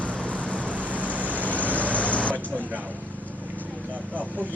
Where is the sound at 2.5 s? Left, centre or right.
Right.